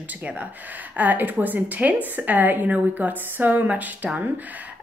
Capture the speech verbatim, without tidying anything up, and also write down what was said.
Together. Uh, it was intense, uh, you know, we got so much done.